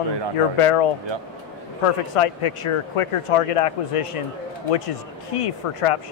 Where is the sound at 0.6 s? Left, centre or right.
Left.